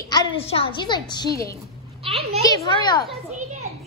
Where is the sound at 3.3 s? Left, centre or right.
Right.